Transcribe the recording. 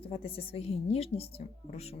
Користуватися своєю ніжністю, прошу.